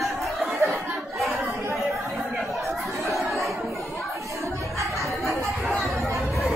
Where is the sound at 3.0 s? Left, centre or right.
Centre.